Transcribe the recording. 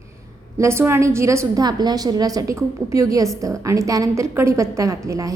लसूण आणि जिरंसुद्धा आपल्या शरीरासाठी खूप उपयोगी असतं. आणि त्यानंतर कढीपत्ता घातलेला आहे.